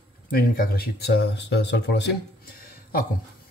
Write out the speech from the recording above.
Nu e nimic greșit să-l folosim. Acum,